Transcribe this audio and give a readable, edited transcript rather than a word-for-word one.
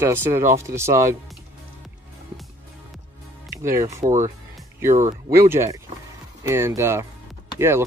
Set it off to the side there for your Wheeljack. And yeah,